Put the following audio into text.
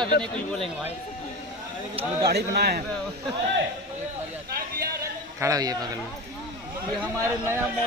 अभी नहीं कुछ बोलेंगे भाई, गाड़ी बनाए हैं। खड़ा हुई है बगल में। ये हमारे नया।